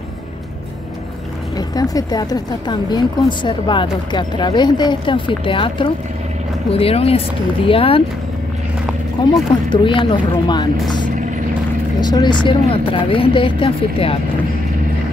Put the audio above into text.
Este anfiteatro está tan bien conservado que a través de este anfiteatro pudieron estudiar cómo construían los romanos. Eso lo hicieron a través de este anfiteatro.